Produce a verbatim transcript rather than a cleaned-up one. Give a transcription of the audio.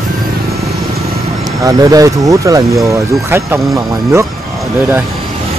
À, nơi đây thu hút rất là nhiều du khách trong và ngoài nước ở nơi đây.